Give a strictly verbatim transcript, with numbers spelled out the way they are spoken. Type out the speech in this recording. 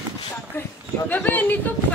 Bebe, nito.